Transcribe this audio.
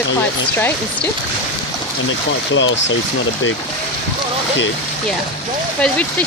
Quite straight and stiff. And they're quite close, so it's not a big kick. Yeah. But with this